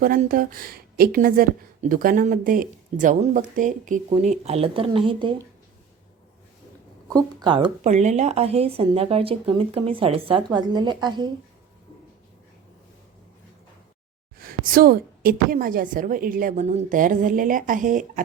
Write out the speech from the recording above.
पर्यंत एक नजर दुकानामध्ये जाऊन बघते की कोणी आलं तर नाही ते. खूप काळोख पडलेला आहे. संध्याकाळचे कमीत कमी 7:30 वाजलेले आहे. सो येथे माझ्या सर्व इडल्या बनवून तयार झालेल्या आहे.